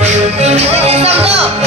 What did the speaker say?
समझो।